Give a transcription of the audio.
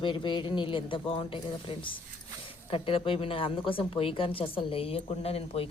వేడి వేడి నీళ్ళు ఎంత బాగుంటాయి కదా ఫ్రెండ్స్ కట్టెల పొయ్యి మీద. అందుకోసం పొయ్యి కాంచి అసలు లేయకుండా నేను పొయ్యి.